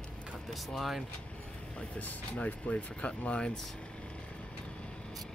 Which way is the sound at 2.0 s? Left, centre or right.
Left.